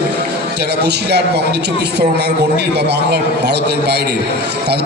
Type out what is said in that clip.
যারা বসিরহাট বা আমাদের 24 পরগনার গণ্ডির বা বাংলার ভারতের বাইরের, তাদের।